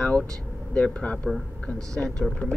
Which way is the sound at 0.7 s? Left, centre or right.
Left.